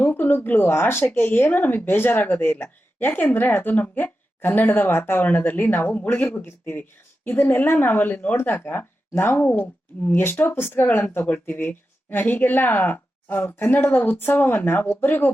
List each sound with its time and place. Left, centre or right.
0.0 s speech: left